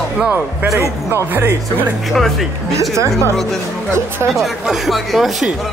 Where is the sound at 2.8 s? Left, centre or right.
Right.